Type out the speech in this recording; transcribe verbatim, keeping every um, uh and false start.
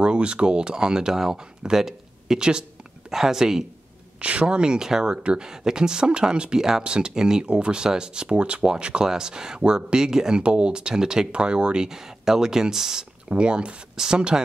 Rose gold on the dial that it just has a charming character that can sometimes be absent in the oversized sports watch class, where big and bold tend to take priority, elegance, warmth sometimes.